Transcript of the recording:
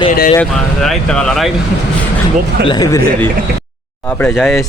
Direct library. આપણે જઈએ.